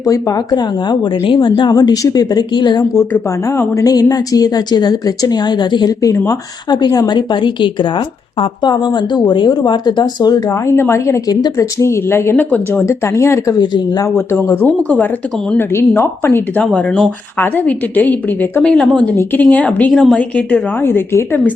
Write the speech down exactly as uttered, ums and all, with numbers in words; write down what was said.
போய் பார்க்குறாங்க. உடனே வந்து அவன் டிஷ்யூ பேப்பரை கீழே தான் போட்டிருப்பானா. உடனே என்னாச்சு, ஏதாச்சும் ஏதாவது பிரச்சனையா, ஏதாவது ஹெல்ப் வேணுமா அப்படிங்கிற மாதிரி பரி கேட்குறா. அப்போ அவன் வந்து ஒரே ஒரு வார்த்தை தான் சொல்றான். இந்த மாதிரி எனக்கு எந்த பிரச்சனையும் இல்லை, என்ன கொஞ்சம் வந்து தனியா இருக்க விடுறீங்களா? ஒருத்தவங்க ரூமுக்கு வர்றதுக்கு முன்னாடி நாக் பண்ணிட்டு தான் வரணும், அதை விட்டுட்டு இப்படி வெக்கமே இல்லாம வந்து நிக்கிறீங்க அப்படிங்கிற மாதிரி கேட்டுடுறான். இதை கேட்ட மிஸ்.